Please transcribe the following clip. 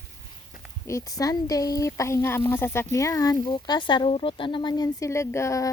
It's Sunday. Pahinga ang mga sasakyan. Bukas, sarurot na naman yan sila, guys.